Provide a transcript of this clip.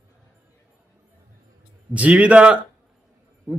ജീവിത.